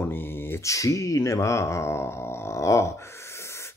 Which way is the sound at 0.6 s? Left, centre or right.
Left.